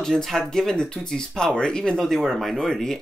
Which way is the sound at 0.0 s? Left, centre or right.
Centre.